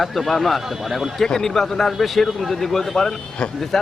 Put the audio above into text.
আসতে পারে না আসতে পারে। এখন কে কে নির্বাচনে আসবে সেরকম যদি বলতে পারেন যে।